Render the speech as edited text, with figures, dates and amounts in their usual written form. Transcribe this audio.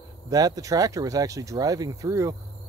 that the tractor was actually driving through.